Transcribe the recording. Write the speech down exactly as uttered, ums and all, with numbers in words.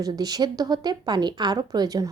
যদি সেদ্ধ হতে পানি আরও প্রয়োজন।